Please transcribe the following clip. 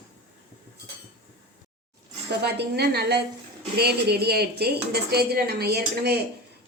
இப்போ பார்த்திங்கன்னா நல்லா கிரேவி ரெடி ஆகிடுச்சு. இந்த ஸ்டேஜில் நம்ம ஏற்கனவே